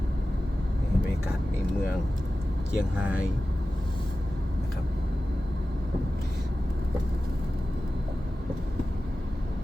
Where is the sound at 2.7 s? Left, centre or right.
Centre.